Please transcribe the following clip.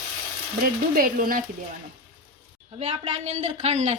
Bread ડૂબે એટલું નાખી દેવાનું. હવે આપણે આની અંદર ખાંડ નાખી.